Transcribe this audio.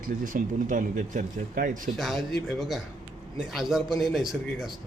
असल्याची संपूर्ण तालुक्यात चर्चा आहे. काय सत्य? शहाजी, हे बघा, नाही, आजारपण हे नैसर्गिक असतं.